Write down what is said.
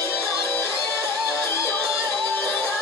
(no speech)